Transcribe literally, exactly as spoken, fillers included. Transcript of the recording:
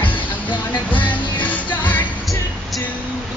I want a brand new start to do.